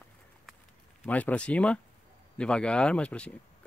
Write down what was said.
Mais para cima, devagar, mais para cima.